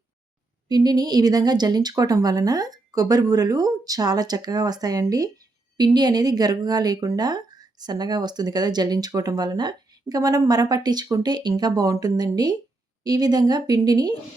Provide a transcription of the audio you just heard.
పిండిని ఈ విధంగా జల్లించుకోవటం వలన కొబ్బరి బూరెలు చాలా చక్కగా వస్తాయండి. పిండి అనేది గరుకుగా లేకుండా సన్నగా వస్తుంది కదా జల్లించుకోవటం వలన. ఇంకా మనం మరపట్టించుకుంటే ఇంకా బాగుంటుందండి. ఈ విధంగా పిండిని